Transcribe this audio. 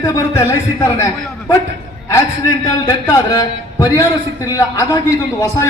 ಬರುತ್ತೆ LIC ತರನೇ. But accidental death ಆದ್ರೆ ಪರಿಹಾರ ಸಿಗ್ತಿರ್ಲಿಲ್ಲ. ಹಾಗಾಗಿ ಇದೊಂದು ಹೊಸ.